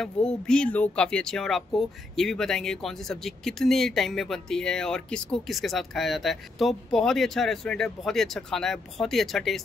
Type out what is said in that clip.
वो भी लोग काफ़ी अच्छे हैं और आपको ये भी बताएंगे कौन सी सब्जी कितने टाइम में बनती है और किसको किसके साथ खाया जाता है। तो बहुत ही अच्छा रेस्टोरेंट है, बहुत ही अच्छा खाना है, बहुत ही अच्छा टेस्ट।